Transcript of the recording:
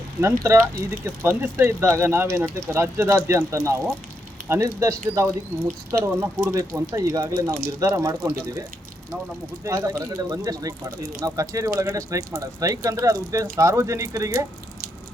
ನಂತರ ಇದಕ್ಕೆ ಸ್ಪಂದಿಸದೇ ಇದ್ದಾಗ ನಾವೇನು ಹೇಳ್ತೀವಿ, ರಾಜ್ಯದಾದ್ಯಂತ ನಾವು ಅನಿರ್ದಿಷ್ಟ ಅವಧಿಗೆ ಮುಷ್ಕರವನ್ನು ಹೂಡಬೇಕು ಅಂತ ಈಗಾಗಲೇ ನಾವು ನಿರ್ಧಾರ ಮಾಡ್ಕೊಂಡಿದ್ದೀವಿ. ನಾವು ನಮ್ಮ ಹುದ್ದೆಯಿಂದ ಹೊರಗಡೆ ಬಂದೇ ಸ್ಟ್ರೈಕ್ ಮಾಡೋದು. ನಾವು ಕಚೇರಿ ಒಳಗಡೆ ಸ್ಟ್ರೈಕ್ ಮಾಡೋದು. ಸ್ಟ್ರೈಕ್ ಅಂದರೆ ಅದು ಉದ್ದೇಶ ಸಾರ್ವಜನಿಕರಿಗೆ.